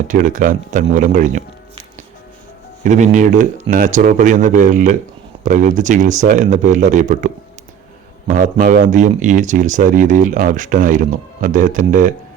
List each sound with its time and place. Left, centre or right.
0.1 s speech: right
2.8 s speech: right
8.3 s speech: right